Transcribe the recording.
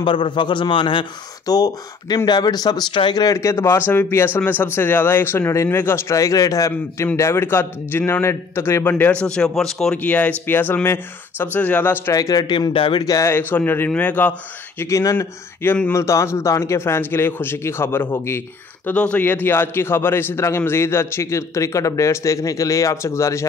Number पर फ़खर ज़मान हैं। तो टिम डेविड सब स्ट्राइक रेट के एतबार से भी PSL में सबसे ज़्यादा 199 का स्ट्राइक रेट है टिम डेविड का, जिन्होंने तकरीबन 150 से ऊपर स्कोर किया है इस PSL में। सबसे ज़्यादा स्ट्राइक रेट टिम डेविड का है 199 का। यकीनन ये मुल्तान सुल्तान के फैंस के लिए खुशी की खबर होगी। तो दोस्तों ये थी आज की खबर। इसी तरह के मज़ीद अच्छी क्रिकेट अपडेट्स देखने के लिए आपसे गुजारिश है।